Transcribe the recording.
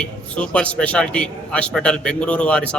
Super speciality hospital Bengaluru వారి.